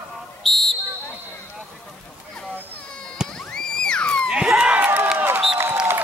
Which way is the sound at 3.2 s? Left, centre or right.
Centre.